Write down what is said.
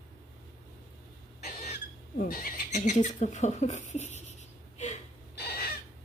Ay, Diyos ko po.